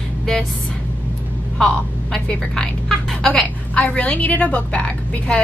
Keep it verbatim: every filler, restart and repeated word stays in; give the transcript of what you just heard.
This haul, my favorite kind. Okay, I really needed a book bag because